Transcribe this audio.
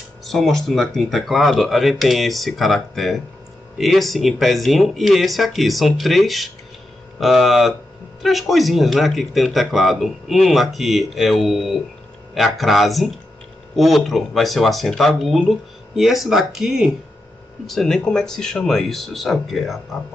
Só mostrando aqui no teclado, a gente tem esse caractere, esse em pezinho e esse aqui. São três coisinhas, né, aqui que tem no teclado. Um aqui é a crase, outro vai ser o acento agudo, e esse daqui, não sei nem como é que se chama isso. Sabe o que é?